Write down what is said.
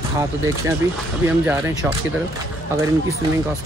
हाँ तो देखते हैं, अभी हम जा रहे हैं शॉप की तरफ। अगर इनकी स्विमिंग।